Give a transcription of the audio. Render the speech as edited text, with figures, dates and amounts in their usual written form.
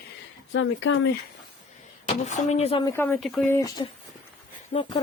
Zamykamy. Bo w sumie nie zamykamy, tylko je jeszcze. No.